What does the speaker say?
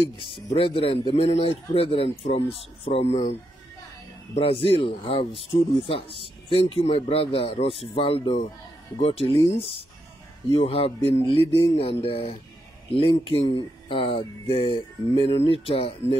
Brethren, the Mennonite brethren from Brazil have stood with us. Thank you, my brother Rosvaldo Gotti Lins. You have been leading and linking the Mennonite.